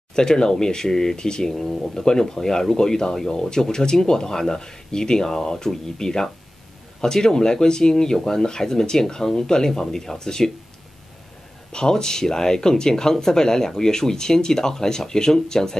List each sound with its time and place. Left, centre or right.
0.1 s speech: left
11.7 s speech: left